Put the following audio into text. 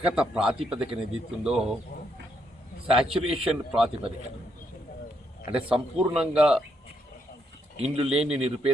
గత ప్రాతిపదికన ఏదైతుందో శాచురేషన్ ప్రాతిపదికన, అంటే సంపూర్ణంగా ఇండ్లు లేని నిరుపేద.